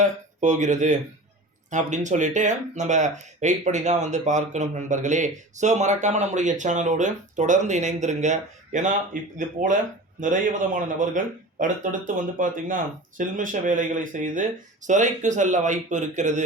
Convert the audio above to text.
போகிறது அப்படின்னு சொல்லிட்டு நம்ம வெயிட் பண்ணி தான் வந்து பார்க்கணும் நண்பர்களே. ஸோ மறக்காமல் நம்முடைய சேனலோடு தொடர்ந்து இணைந்திருங்க. ஏன்னா இது போல நிறைய விதமான நபர்கள் அடுத்தடுத்து வந்து பார்த்தீங்கன்னா சில்மிஷ வேலைகளை செய்து சிறைக்கு செல்ல வாய்ப்பு இருக்கிறது.